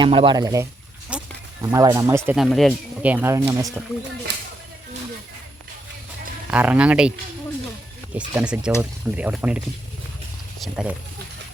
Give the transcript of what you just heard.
നമ്മളെ പാടല്ലേ അല്ലേ? നമ്മളെ പാട, നമ്മളെ ഇഷ്ടം, നമ്മൾ ഓക്കെ, നമ്മളെ ഇഷ്ടം. ഇറങ്ങാങ്ങട്ടെ. ഇഷ്ടമാണ്. സ്വിച്ച് അവിടെ പണിയെടുക്കും. എന്താ?